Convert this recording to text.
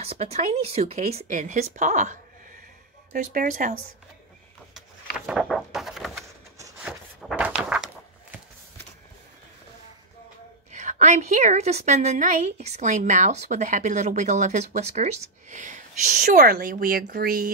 A tiny suitcase in his paw. There's Bear's house. I'm here to spend the night, exclaimed Mouse with a happy little wiggle of his whiskers. Surely we agree,